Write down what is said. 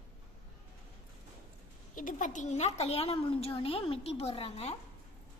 இது பார்த்தீங்கன்னா கல்யாணம் முடிஞ்சோடனே மெட்டி போடுறாங்க.